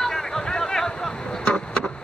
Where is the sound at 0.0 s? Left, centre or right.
Centre.